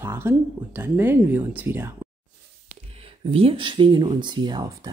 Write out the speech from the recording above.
Fahren und dann melden wir uns wieder. Wir schwingen uns wieder auf das.